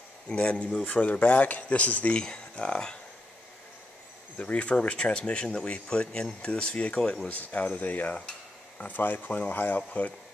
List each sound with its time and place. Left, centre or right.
0.3 s speech: left
2.1 s speech: centre
4.4 s speech: left